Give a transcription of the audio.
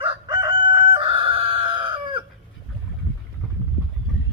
(no speech)